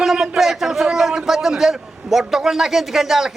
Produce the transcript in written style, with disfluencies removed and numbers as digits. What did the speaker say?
35 సంవత్సరాల 18 ఏళ్ళు బొడ్డ కూడా నాకు ఎందుకండి వాళ్ళకి?